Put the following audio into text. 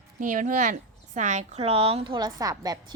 นี่เพื่อนๆสายคล้องโทรศัพท์แบบ